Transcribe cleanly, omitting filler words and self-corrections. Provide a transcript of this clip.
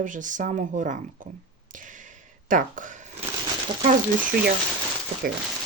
Вже з самого ранку. Так, показую, що я купила.